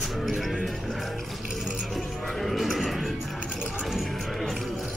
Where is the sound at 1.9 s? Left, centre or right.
Centre.